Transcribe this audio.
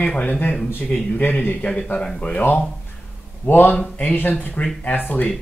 관련된 음식의 유래를 얘기하겠다라는 거예요. One ancient Greek athlete.